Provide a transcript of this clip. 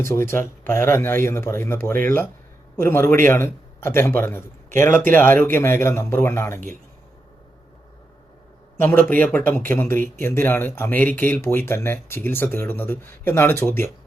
ചോദിച്ചാൽ പയറഞ്ഞായി എന്ന് പറയുന്ന പോലെയുള്ള ഒരു മറുപടിയാണ് അദ്ദേഹം പറഞ്ഞത്. കേരളത്തിലെ ആരോഗ്യ മേഖല നമ്പർ 1 ആണെങ്കിൽ നമ്മുടെ പ്രിയപ്പെട്ട മുഖ്യമന്ത്രി എന്തിനാണ് അമേരിക്കയിൽ പോയി തന്നെ ചികിത്സ തേടുന്നത് എന്നാണ് ചോദ്യം.